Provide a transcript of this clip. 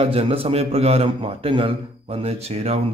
ജനനസമയപ്രകാരം മാറ്റങ്ങൾ വന്ന് ചേരാവുന്നതാണ്.